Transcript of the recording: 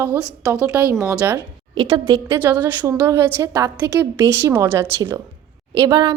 সহজ ততটাই মজার। এটা দেখতে যতটা সুন্দর হয়েছে তার থেকে বেশি মজার ছিল। এবার আমি